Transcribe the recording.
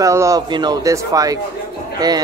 Fell off, you know, this fight. And